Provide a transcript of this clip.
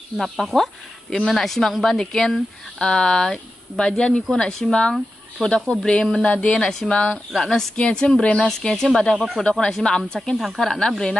Napako. Dakemina na·simangba niken, badianiko na·simang product-ko breminade na·simang ra·na sikengachim, brena sikengachim, badiagipa product-ko na·simang amchaken tangka ra·na brena.